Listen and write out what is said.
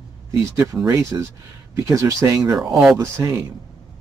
these different races, because they're saying they're all the same.